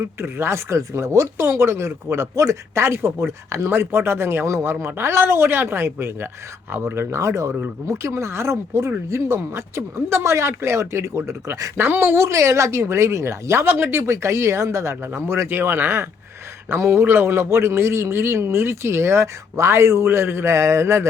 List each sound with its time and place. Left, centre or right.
0.0 s a man's voice: right